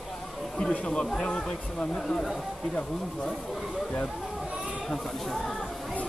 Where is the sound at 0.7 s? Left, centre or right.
Left.